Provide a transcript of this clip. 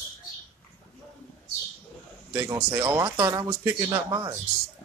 They gonna say, oh, I thought I was picking up mine.